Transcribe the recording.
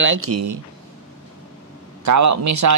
Lagi, kalau misalnya